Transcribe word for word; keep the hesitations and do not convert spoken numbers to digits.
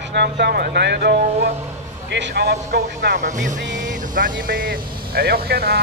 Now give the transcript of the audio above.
Nám tam najedou, Kiš a Lacko už nám mizí, za nimi Jochen.